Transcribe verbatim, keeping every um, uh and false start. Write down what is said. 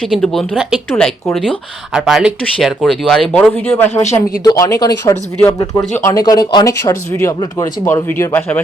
কিন্তু বন্ধুরা একটু লাইক করে দিও, আর পারলে একটু শেয়ার করে দিও। আর এই বড় ভিডিওর পাশাপাশি আমি কিন্তু অনেক অনেক shorts video upload করেছি, অনেক অনেক অনেক shorts video upload করেছি বড় ভিডিওর পাশাপাশি।